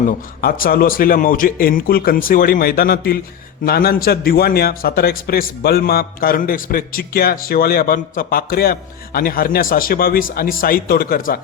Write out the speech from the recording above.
आज चालू असलेल्या मौजे एनकुल कंसेवाडी मैदानातील नानांच्या दिवाण्या, सातारा एक्सप्रेस बलमा, कारंडे एक्सप्रेस चिक्या, शेवाळे आबांचा पाकऱ्या आणि हरण्या 622 आणि साई तोडकरचा.